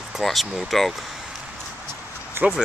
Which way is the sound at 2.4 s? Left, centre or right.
Right.